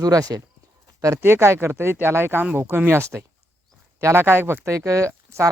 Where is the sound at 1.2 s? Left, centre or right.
Right.